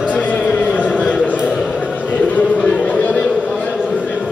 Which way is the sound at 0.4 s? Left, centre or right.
Left.